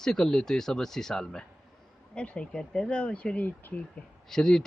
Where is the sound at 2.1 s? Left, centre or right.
Centre.